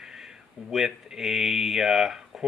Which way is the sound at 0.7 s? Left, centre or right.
Centre.